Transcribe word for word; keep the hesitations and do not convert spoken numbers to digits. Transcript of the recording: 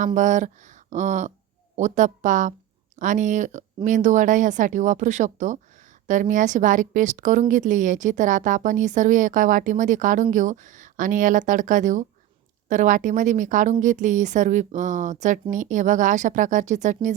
सांबार, उत्तप्पा आणि मेंदूवडा ह्यासाठी वापरू शकतो. तर मी अशी बारीक पेस्ट करून घेतली याची. तर आता आपण ही सर्व एका वाटीमध्ये काढून घेऊ आणि याला तडका देऊ. तर वाटीमध्ये मी काढून घेतली ही सर्व चटणी. हे बघा, अशा प्रकारची चटणी.